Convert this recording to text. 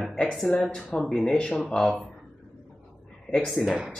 Excellent combination of excellent.